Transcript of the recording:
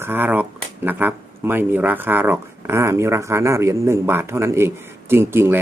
คาหรอกนะครับ ไม่มีราคาหรอกมีราคาหน้าเหรียญ1 บาทเท่านั้นเอง จริงๆแล้ว